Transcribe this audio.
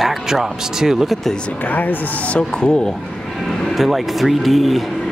Backdrops too. Look at these guys. This is so cool. They're like 3D.